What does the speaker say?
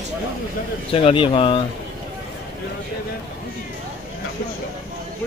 这个地方。